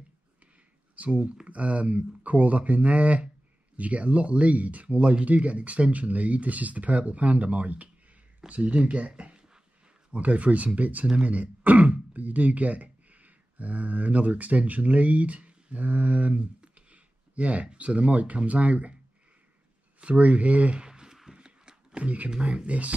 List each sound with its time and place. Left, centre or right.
0.9 s speech: right
10.1 s speech: right
16.9 s a sound: right
17.7 s speech: right
20.0 s speech: right
20.7 s a sound: right
21.9 s speech: right